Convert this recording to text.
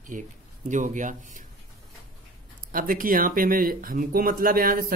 1, जो हो गया। अब देखिए यहाँ पे हमें हमको मतलब यहाँ से।